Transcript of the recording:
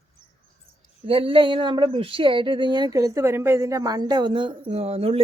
ഇതെല്ലാം ഇങ്ങനെ നമ്മൾ ബുഷിയായിട്ട് ഇതിങ്ങനെ കിളുത്ത് വരുമ്പോൾ ഇതിന്റെ മണ്ട ഒന്ന് നുള്ളി.